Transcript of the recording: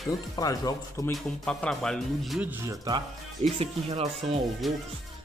Tanto para jogos também como para trabalho no dia a dia, tá? Esse aqui, em relação aos outros,